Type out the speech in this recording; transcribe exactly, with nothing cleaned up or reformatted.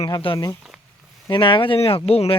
ครับตอนนี้ ในนาก็จะมีผักบุ้งด้วย